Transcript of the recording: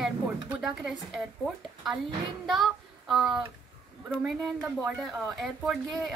Airport, Budapest airport, ಅಲ್ಲಿಂದ ರೊಮೇನಿಯಿಂದ border ಏರ್ಪೋರ್ಟ್ಗೆ.